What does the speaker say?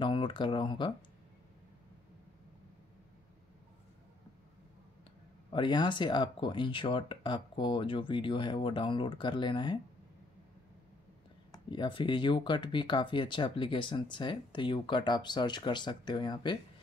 Download कर रहा होगा। और यहाँ से आपको इनशॉट आपको जो वीडियो है वो डाउनलोड कर लेना है, या फिर यूकट भी काफ़ी अच्छा एप्लीकेशन है, तो यूकट आप सर्च कर सकते हो यहाँ पे।